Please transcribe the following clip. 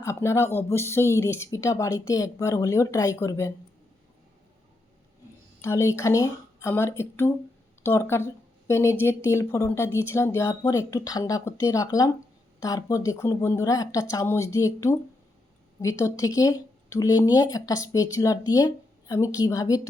আপনারা অবশ্যই এই রেসিপিটা বাড়িতে একবার হলেও ট্রাই করবেন। তাহলে এখানে আমার একটু তড়কার প্যানে যে তেল ফোড়নটা দিয়েছিলাম, দেওয়ার পর একটু ঠান্ডা করতে রাখলাম। তারপর দেখুন বন্ধুরা, একটা চামচ দিয়ে একটু ভিতর থেকে তুলে নিয়ে একটা স্পেচুলার দিয়ে আমি কিভাবে।